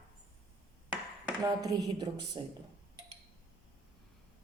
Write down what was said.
Натрій гідроксиду.